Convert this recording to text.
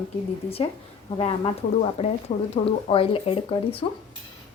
મૂકી દીધી છે. હવે આમાં થોડું આપણે થોડું થોડું ઓઇલ એડ કરીશું.